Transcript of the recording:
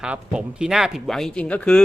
ครับผมที่น่าผิดหวังจริงๆก็คือ